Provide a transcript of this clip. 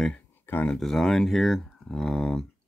Kind of designed here.